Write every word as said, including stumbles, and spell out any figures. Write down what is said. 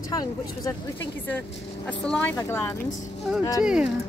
Tongue, which was a, we think is a, a saliva gland. Oh um, dear.